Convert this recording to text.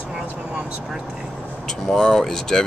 Tomorrow's my mom's birthday. Tomorrow is Debbie.